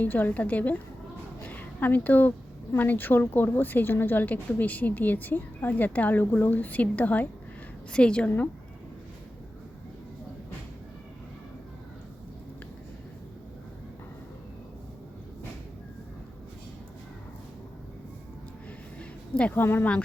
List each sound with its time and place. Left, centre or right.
0.0 s a woman's voice: left
1.4 s a sound: left
2.7 s a woman's voice: left
19.4 s a woman's voice: left